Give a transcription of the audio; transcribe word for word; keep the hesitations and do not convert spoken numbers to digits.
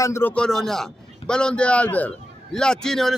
Alejandro Corona, balón de Albert, la tiene.